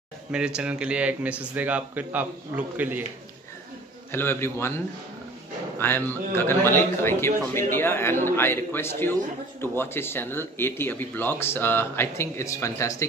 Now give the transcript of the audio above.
मेरे channel के लिए एक message देगा आपके आप लोग के लिए। Hello everyone, I am Gagan Malik. I came from India and I request you to watch his channel AT Abhi Vlogs. I think it's fantastic.